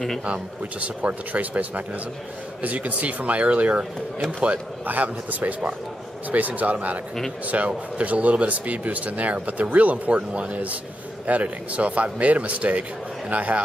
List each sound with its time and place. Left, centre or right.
0.2 s speech: right